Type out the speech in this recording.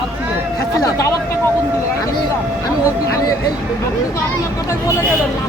খাচ্ছিলাম। দাওয়াতটা কখন দিলেন? আমি এই আপনি তো আপনার কথাই বলে গেলেন।